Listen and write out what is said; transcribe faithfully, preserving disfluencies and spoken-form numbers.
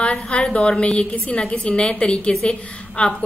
हर दौर में ये किसी ना किसी नए तरीके से आपको।